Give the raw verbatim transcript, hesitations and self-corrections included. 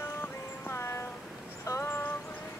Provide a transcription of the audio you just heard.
Be miles away.